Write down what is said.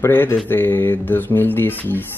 Desde 2016.